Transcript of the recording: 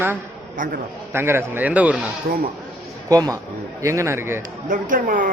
தங்கராசு. தங்கராசுங்களா? எந்த ஊருண்ணா? Coma. Coma. எங்கண்ணா இருக்கு? இந்த விக்ரமா.